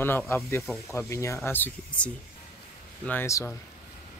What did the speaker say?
Now up there from Kwabenya, as you can see. Nice one.